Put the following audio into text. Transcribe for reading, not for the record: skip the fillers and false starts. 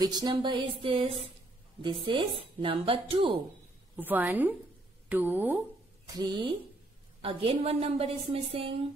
Which number is this? This is number 2. 1, 2, 3. Again one number is missing.